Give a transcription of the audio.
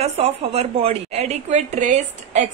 Of our body. Adequate rest.